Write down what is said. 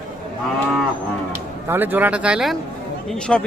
তাহলে জোড়াটা চাইলেন 300।